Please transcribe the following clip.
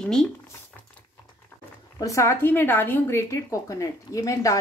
चीनी और साथ ही मैं डाल रही हूँ ग्रेटेड कोकोनट। ये मैं डाल।